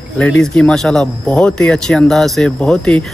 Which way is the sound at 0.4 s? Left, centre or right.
Centre.